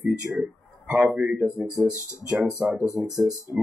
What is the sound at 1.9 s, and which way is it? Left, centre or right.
Speech, left.